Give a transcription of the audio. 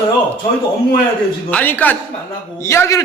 저희도 업무해야 돼요 지금. 아니, 그러니까 하지 말라고. 이야기를.